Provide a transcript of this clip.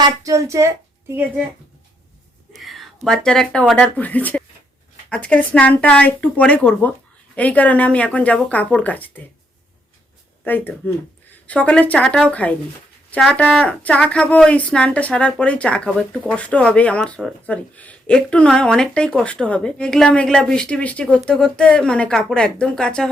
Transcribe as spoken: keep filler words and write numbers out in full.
কাজ চলছে, ঠিক আছে। বাচ্চার একটা অর্ডার পড়েছে। আজকের স্নানটা একটু পরে করব, এই কারণে আমি এখন যাব কাপড় কাচতে, তাই তো। হুম, সকালে চাটাও খাইনি। চাটা চা খাবো এই স্নানটা সারার পরেই চা খাবো। একটু কষ্ট হবে আমার, সরি একটু নয় অনেকটাই কষ্ট হবে। মেঘলা মেঘলা বৃষ্টি বৃষ্টি করতে করতে মানে কাপড় একদম কাঁচা।